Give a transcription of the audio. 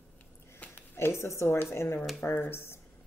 Ace of Swords in the reverse.